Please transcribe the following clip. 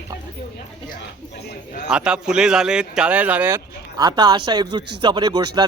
आता फुले झाले, टाळ्या झाल्यात, आता अशा एकजुटीचा आपण एक घोषणा.